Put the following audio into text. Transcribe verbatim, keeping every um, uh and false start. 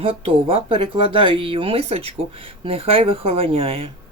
Готова. Перекладаю її в мисочку, нехай вихолоняє.